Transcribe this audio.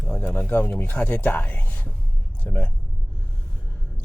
นอกจากนั้นก็ยังมีค่าใช้จ่าย ใช่ไหม